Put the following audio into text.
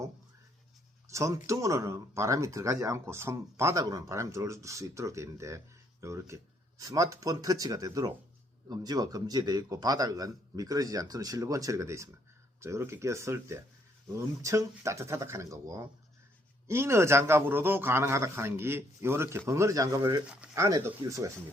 손등으로는 바람이 들어가지 않고 손바닥으로는 바람이 들어올 수 있도록 되어 있는데, 이렇게 스마트폰 터치가 되도록 엄지와 검지에 되어 있고 바닥은 미끄러지지 않도록 실리콘 처리가 되어 있습니다. 자, 이렇게 꼈을 때 엄청 따뜻하다 하는 거고, 이너 장갑으로도 가능하다 하는 게 이렇게 벙어리 장갑을 안에도 낄 수가 있습니다.